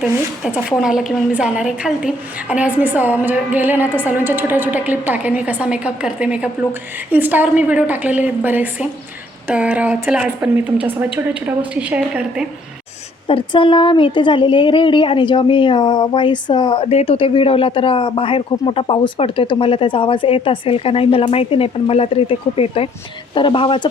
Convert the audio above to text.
मी त्याचा फोन आला की मग मी जाणार आहे खालती. आणि आज मी म्हणजे गेले ना तर सलूनच्या छोट्या छोट्या क्लिप टाकेन, मी कसा मेकअप करते, मेकअप लुक. इन्स्टावर मी व्हिडिओ टाकलेले आहेत बरेचसे. तर चला, आज पण मी तुमच्यासोबत छोट्या छोट्या गोष्टी शेअर करते. तर चला, मी इथे झालेले रेडी. आणि जेव्हा मी व्हॉईस देत होते व्हिडिओला, तर बाहेर खूप मोठा पाऊस पडतो आहे. तुम्हाला त्याचा आवाज येत असेल का नाही मला माहिती नाही, पण मला तर इथे खूप येतो आहे. तर भावाचं.